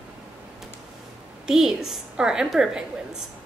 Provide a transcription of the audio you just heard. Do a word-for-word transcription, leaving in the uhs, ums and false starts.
These are emperor penguins.